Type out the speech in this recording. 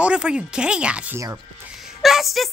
Motive are you getting at here? Let's just